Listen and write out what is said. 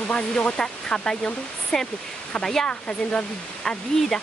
O brasileiro está trabalhando sempre, trabalhar, fazendo a vida.